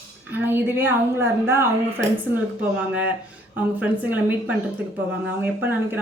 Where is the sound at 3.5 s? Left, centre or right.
Centre.